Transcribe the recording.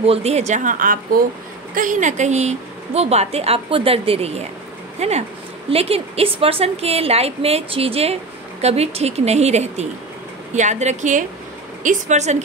बोल दी है जहां आपको कहीं ना कहीं वो बातें आपको दर्द दे रही है, है ना। लेकिन इस पर्सन के लाइफ में चीज़ें कभी ठीक नहीं रहती, याद रखिए। इस पर्सन।